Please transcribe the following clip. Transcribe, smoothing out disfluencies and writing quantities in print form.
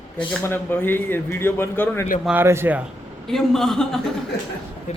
કે મને ભાઈ વિડીયો બંધ કરું ને એટલે મારે છે આ. એમાં.